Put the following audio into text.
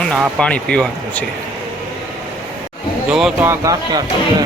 આ પાણી પીવાનું છે. જોવો તો આ ગાંઠિયા.